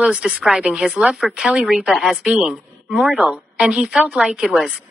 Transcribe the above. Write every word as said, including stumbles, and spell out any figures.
Describing his love for Kelly Ripa as being mortal, and he felt like it was.